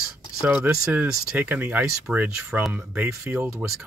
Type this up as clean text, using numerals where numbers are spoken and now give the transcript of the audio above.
So this is taking the ice bridge from Bayfield, Wisconsin.